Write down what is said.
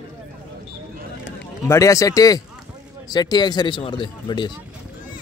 बढ़िया सेठी, सेठी एक सर्विस मार दे बढ़िया।